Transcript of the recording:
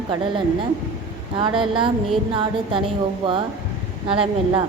கடலன்ன நாடெல்லாம் நீர்நாடு தனைஒவ்வா நலமெல்லாம்.